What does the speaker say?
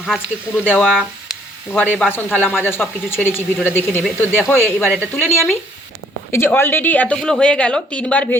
হাঁসকে কুড়ো দেওয়া, ঘরে বাসন থালা মাজা সব কিছু ছেড়েছি, ভিডিওটা দেখে নেবে। তো দেখো এবার এটা তুলে নিই আমি। এই যে অলরেডি এতগুলো হয়ে গেল, তিনবার।